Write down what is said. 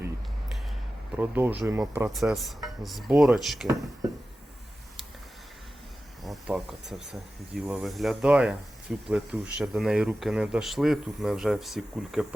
Продовжуємо процес зборочки. Отак оце все діло виглядає. Цю плиту ще до неї руки не дійшли. Тут ми вже всі кульки.